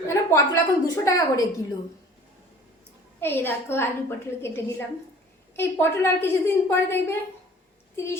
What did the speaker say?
কেন পটল এখন 200 টাকা করে কিলো। এই দেখো আলু পটল কেটে নিলাম। এই পটল আর কিছুদিন পরে দেখবে 30।